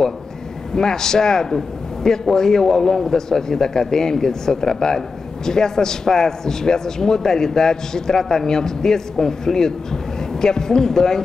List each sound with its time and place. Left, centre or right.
0.7 s a man's voice: centre